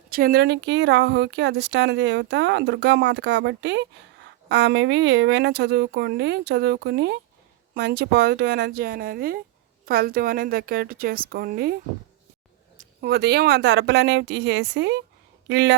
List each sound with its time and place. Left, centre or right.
0.1 s a woman's voice: right
12.7 s a woman's voice: right